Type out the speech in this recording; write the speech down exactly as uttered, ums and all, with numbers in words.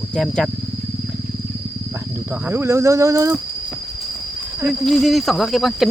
แจมจัด ไปดูต่อครับ เร็วเร็วเร็วเร็วเร็ว นี่นี่นี่สองรอบเก็บก่อนเก็บ